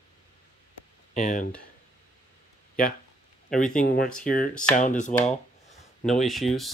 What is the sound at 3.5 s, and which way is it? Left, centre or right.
Speech, centre.